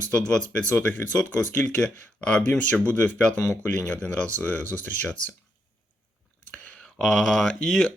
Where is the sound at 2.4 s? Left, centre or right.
Left.